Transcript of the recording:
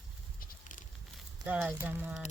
તળાજામાં.